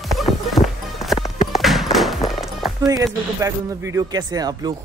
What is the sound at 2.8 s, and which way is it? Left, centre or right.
Speech, centre.